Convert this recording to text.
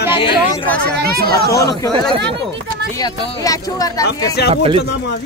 Gracias a todos los que ven el equipo. Sí, a todos. Y a Chugar también. Aunque sea bulto, nada más.